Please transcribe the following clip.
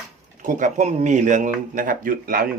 ครูครับ ผมมีเรื่องนะครับ หยุดเล่าอยู่